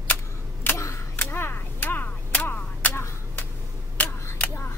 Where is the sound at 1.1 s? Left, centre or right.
Left.